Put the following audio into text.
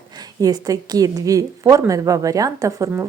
Є такі дві форми, два варіанти.